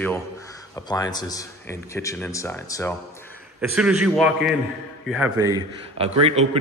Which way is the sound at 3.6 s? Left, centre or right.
Centre.